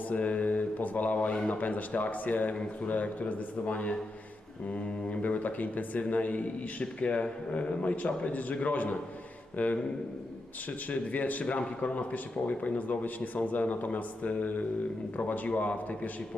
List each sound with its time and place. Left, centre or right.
0.1 s speech: left
10.8 s speech: left